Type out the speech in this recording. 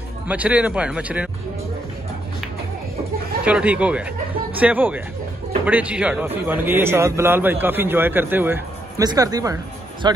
मच्छरे ने भाई, मच्छरे। चलो ठीक हो गया, सेफ हो गया। बड़ी अच्छी शर्ट काफ़ी बन गई है। साथ बिलाल भाई काफ़ी इंजॉय करते हुए। मिस करती भाई।